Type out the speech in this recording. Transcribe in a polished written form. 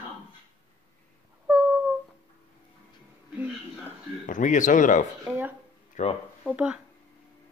Was schmeckt jetzt auch drauf? Ja. Schau. Opa.